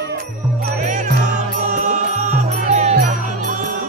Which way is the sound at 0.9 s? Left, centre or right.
Right.